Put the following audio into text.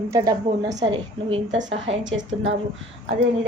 ఎంత డబ్బు ఉన్నా సరే నువ్వు ఇంత సహాయం చేస్తున్నావు. అదే నీ.